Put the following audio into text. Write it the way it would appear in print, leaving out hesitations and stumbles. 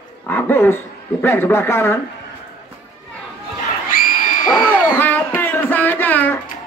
Agus di flank sebelah kanan. Oh, hampir saja.